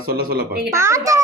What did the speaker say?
சொல்ல சொல்ல பாடு. நீங்க.